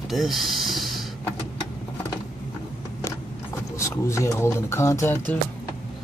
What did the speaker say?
This. A couple of screws here holding the contactor.